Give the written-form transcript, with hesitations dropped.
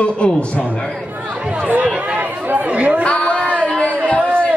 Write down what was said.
Oh, song. You're the way.